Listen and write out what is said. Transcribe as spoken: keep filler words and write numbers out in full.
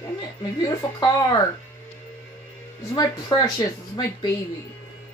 Damn it, my beautiful car. This is my precious. This is my baby.